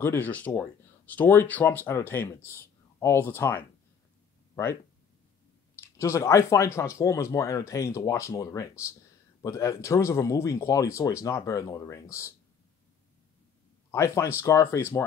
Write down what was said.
Good is your story? Story trumps entertainment all the time, right? Just like I find Transformers more entertaining to watch than Lord of the Rings. But in terms of a movie and quality story, it's not better than Lord of the Rings. I find Scarface more